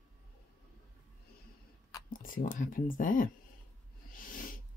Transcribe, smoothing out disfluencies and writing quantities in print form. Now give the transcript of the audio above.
Let's see what happens there.